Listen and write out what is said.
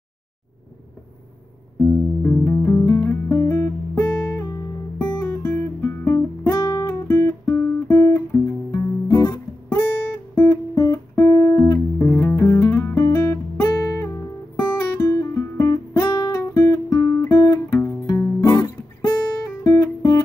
(no speech)